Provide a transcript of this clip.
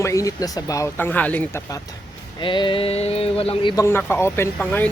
Mainit na sabaw, tanghaling tapat. Eh, walang ibang naka-open pa ngayon.